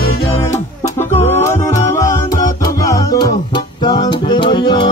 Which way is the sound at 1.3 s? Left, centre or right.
Centre.